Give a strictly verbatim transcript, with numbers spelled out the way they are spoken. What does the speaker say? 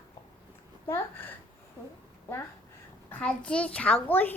나, 나 같이 자고.